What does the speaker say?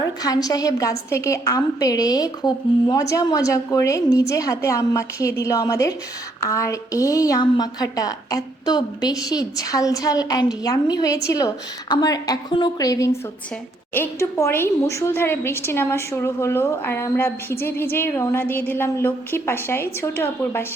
খান সাহেব গাছ থেকে আম পেড়ে খুব মজা মজা করে নিজে হাতে আম মাখিয়ে দিল আমাদের। আর এই আম মাখাটা এত বেশি ঝাল ঝাল অ্যান্ড ইয়াম্মি হয়েছিল, আমার এখনও ক্রেভিংস হচ্ছে। একটু পরেই মুষলধারে বৃষ্টি নামা শুরু হলো আর আমরা ভিজে ভিজেই রওনা দিয়ে দিলাম লক্ষ্মী পাশায় ছোট আপুর বাসায়।